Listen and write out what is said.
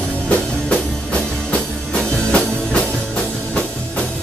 (no speech)